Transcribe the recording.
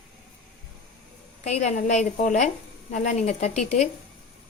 கையில் நல்லா இது போல் நல்லா நீங்கள் தட்டிட்டு.